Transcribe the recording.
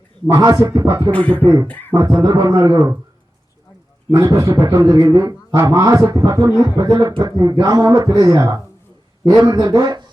మహాశక్తి పథకం అని చెప్పి మన చంద్రబాబు నాయుడు గారు మేనిఫెస్టో పెట్టడం జరిగింది. ఆ మహాశక్తి పథకం మీరు ప్రజలకు ప్రతి గ్రామంలో తెలియజేయాలి. ఏమిటంటే